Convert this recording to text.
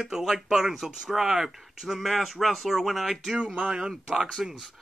Hit the like button, subscribe to the Masked Wrestler when I do my unboxings.